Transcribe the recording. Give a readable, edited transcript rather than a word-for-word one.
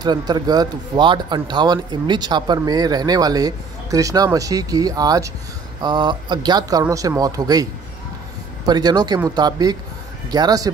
अंतर्गत वार्ड 58 इमलीछापर में रहने वाले कृष्णा मसीह की आज अज्ञात कारणों से मौत हो गई। परिजनों के मुताबिक 11 से